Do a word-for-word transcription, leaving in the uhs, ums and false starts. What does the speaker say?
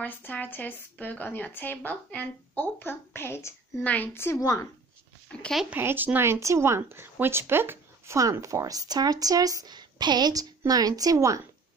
Starters book on your table and open page ninety-one. Okay, page ninety-one. Which book? Fun for Starters, page ninety-one.